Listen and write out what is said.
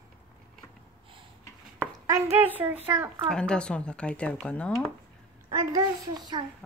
アンダーソンさん。アンダーソンさん書いてあるかな。アンダーソンさん。